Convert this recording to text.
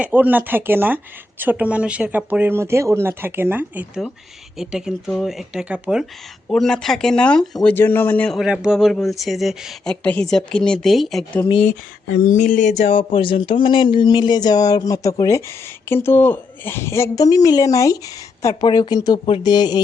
ওড়না থাকে না, ছোট মানুষের কাপড়ের মধ্যে ওড়না থাকে না। এই তো এটা কিন্তু একটা কাপড়, ওড়না থাকে না, ওই জন্য মানে ওরা আব্বু আবার বলছে যে একটা হিজাব কিনে দেই, একদমই মিলে যাওয়া পর্যন্ত, মানে মিলে যাওয়ার মতো করে, কিন্তু একদমই মিলে নাই। তারপরেও কিন্তু উপর দিয়ে।